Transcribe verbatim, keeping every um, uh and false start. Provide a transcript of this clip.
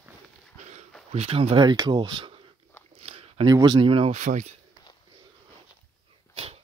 We've come very close. And it wasn't even our fight.